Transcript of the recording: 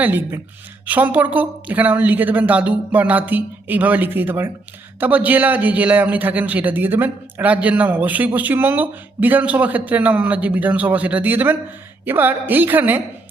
লিখবেন। সম্পর্ক, এখানে আপনি লিখে দেবেন দাদু বা নাতি, এইভাবে লিখে দিতে পারেন। তারপর জেলা, যে জেলায় আপনি থাকেন সেটা দিয়ে দেবেন। রাজ্যের নাম অবশ্যই পশ্চিমবঙ্গ। বিধানসভা ক্ষেত্রের নাম আপনার যে বিধানসভা সেটা দিয়ে দেবেন। এবার এইখানে